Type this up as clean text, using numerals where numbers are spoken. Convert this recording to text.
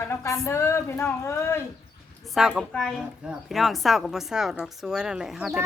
นำกันเด้อพี่น้องเอ้ย เศร้ากับ ไกล พี่น้องเศร้ากับบ่เศร้าดอกสวยแล้วแหละเฮาจะ